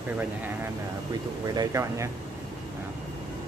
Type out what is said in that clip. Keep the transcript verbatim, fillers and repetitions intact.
Và nhà hàng ăn là quy tụ về đây các bạn nhé. Đó.